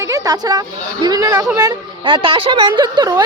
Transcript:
তাছাড়া বিভিন্ন রকমের তাসা ব্যঞ্জন তো রয়েছে।